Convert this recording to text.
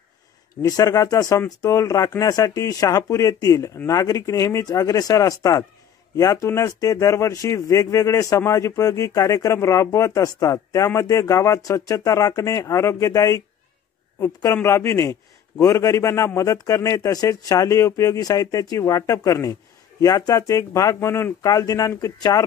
निसर्गाचा समतोल राखण्यासाठी शहापूर येथील नागरिक नेहमीच अग्रेसर असतात. यातूनच ते दरवर्षी वेगवेगळे समाजोपयोगी कार्यक्रम राबवत असतात. त्यामध्ये गावात स्वच्छता राखणे, आरोग्यदायी उपक्रम राबविणे, गोरगरिबांना मदत करणे तसेच शालेय उपयोगी साहित्याची वाटप करणे याचाच एक भाग म्हणून काल दिनांक 4.